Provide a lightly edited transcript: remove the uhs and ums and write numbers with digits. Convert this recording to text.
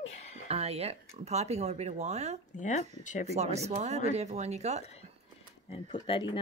Yep, piping or a bit of wire. Yeah, whichever florist wire, whichever one you got. And put that in.